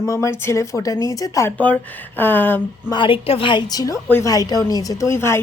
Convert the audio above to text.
আমার ছেলে ফোঁটা নিয়েছে, তারপর আরেকটা ভাই ছিল, ওই ভাইটাও নিয়েছে। তো ওই ভাই।